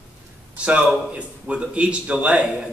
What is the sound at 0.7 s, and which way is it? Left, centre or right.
Speech, centre.